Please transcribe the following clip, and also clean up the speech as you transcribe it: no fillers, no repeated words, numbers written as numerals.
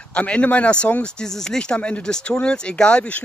Am Ende meiner Songs dieses Licht am Ende des Tunnels, egal wie schlimm.